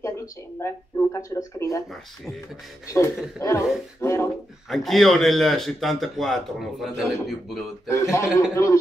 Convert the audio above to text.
A dicembre. Luca ce lo scrive. Ma sì, Vero? Vero. Anch'io nel 74 ne ho fatto Una delle più brutte. Fabio, quello di